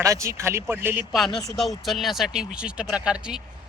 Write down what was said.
झाडाची खाली पडलेली पानं सुद्धा उचलण्यासाठी विशिष्ट प्रकारची.